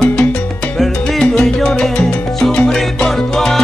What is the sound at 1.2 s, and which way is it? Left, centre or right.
Salsa music, centre.